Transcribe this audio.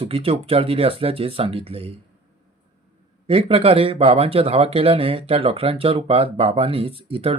चुकीचे उपचार दिले असल्याचे सांगितले. एक प्रकारे बाबांच्या धावा केल्याने त्या डॉक्टरांच्या रूपात बाबांनीच इतर.